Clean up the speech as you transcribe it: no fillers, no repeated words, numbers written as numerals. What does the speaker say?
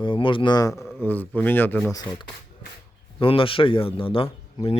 Можна поміняти насадку. Ну, у нас ще є одна, да? Мені.